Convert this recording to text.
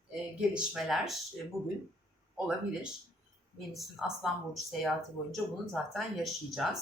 gelişmeler bugün olabilir. Venüs'ün Aslan Burcu seyahati boyunca bunu zaten yaşayacağız.